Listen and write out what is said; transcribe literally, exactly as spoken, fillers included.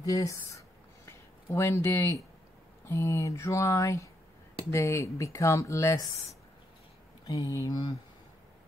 This, when they uh, dry, they become less um,